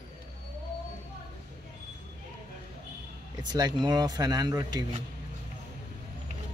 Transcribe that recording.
It's like more of an Android TV.